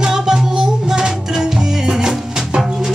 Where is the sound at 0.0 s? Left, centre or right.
Centre.